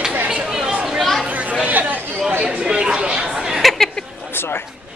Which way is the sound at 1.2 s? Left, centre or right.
Right.